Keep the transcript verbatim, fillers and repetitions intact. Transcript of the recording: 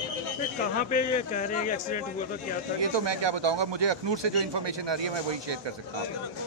Sir, कहाँ पे ये कह रहे हैं कि एक्सीडेंट हुआ था, क्या था? ये तो मैं क्या बताऊंगा, मुझे अखनूर से जो इन्फॉर्मेशन आ रही है मैं वही शेयर कर सकता हूँ।